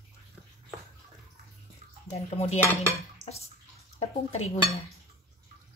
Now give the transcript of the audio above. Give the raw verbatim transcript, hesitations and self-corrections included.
Dan kemudian ini tepung terigunya.